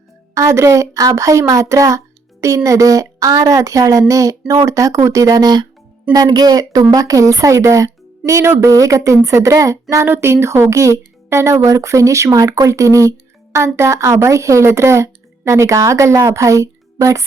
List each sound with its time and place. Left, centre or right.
0.3 s a woman's voice: right
6.9 s a woman's voice: right
10.1 s a woman's voice: right